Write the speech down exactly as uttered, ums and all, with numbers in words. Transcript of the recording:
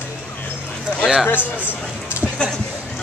Yeah. Christmas.